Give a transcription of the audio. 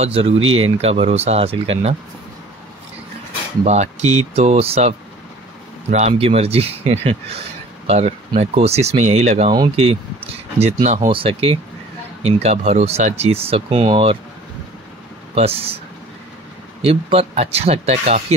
ज़रूरी है इनका भरोसा हासिल करना। बाकी तो सब राम की मर्जी। पर मैं कोशिश में यही लगा हूँ कि जितना हो सके इनका भरोसा जीत सकूँ और बस ये पर अच्छा लगता है, काफ़ी।